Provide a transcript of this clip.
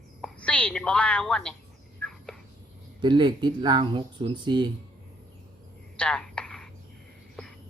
4นี่บ่มางวดนี่ เป็นเลขติดราง604 จ้ะ